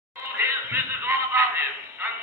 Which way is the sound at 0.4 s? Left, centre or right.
Right.